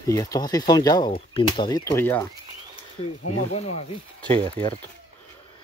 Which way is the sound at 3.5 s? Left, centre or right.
Left.